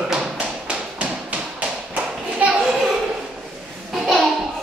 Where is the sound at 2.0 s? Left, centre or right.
Right.